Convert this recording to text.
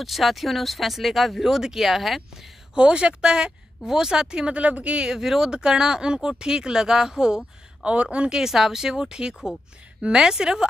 कुछ साथियों ने उस फैसले का विरोध किया है। हो सकता है वो साथी मतलब कि विरोध करना उनको ठीक लगा हो और उनके हिसाब से वो ठीक हो। मैं सिर्फ